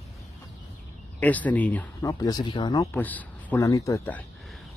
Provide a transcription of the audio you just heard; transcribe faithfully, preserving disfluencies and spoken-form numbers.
Este niño, ¿no? Pues ya se fijaba, no, pues fulanito de tal.